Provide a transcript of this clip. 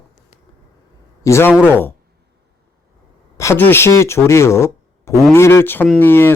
이상으로 파주시 조리읍 봉일천리에